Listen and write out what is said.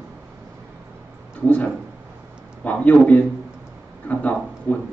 图层往右边看到混。